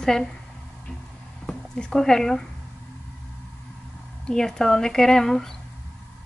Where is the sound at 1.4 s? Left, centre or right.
Centre.